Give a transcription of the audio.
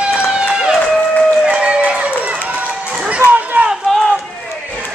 You're going down, dog!